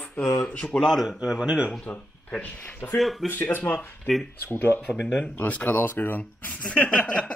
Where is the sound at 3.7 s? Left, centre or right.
Left.